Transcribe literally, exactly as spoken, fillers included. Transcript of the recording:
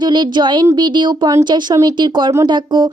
Joint BDO, panchayat সমিতির কর্মাধ্যক্ষ।